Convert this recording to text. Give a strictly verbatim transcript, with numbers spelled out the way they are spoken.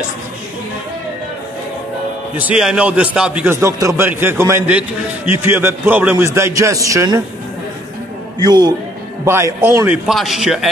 You see, I know the stuff because Doctor Berg recommended if you have a problem with digestion, you buy only pasture.